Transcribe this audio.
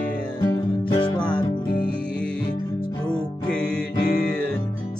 Just like me, it's broken in.